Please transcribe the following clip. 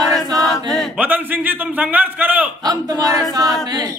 साथ हैं। बदन सिंह जी तुम संघर्ष करो, हम तुम्हारे साथ हैं।